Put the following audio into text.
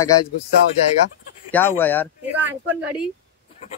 Guys गुस्सा हो जाएगा। क्या हुआ यार? आईफोन गाड़ी।